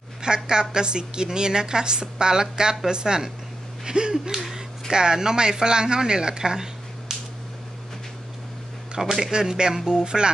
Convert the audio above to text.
ผักกับก็สิกินนี่นะคะ สปารากัสว่าซั่น กะหน่อไม้ฝรั่งเฮานี่แหละค่ะ เขาบ่ได้เอิ้นแบมบูฝรั่ง